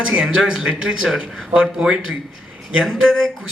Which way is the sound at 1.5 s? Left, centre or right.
Right.